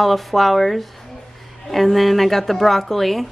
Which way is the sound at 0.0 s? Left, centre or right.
Centre.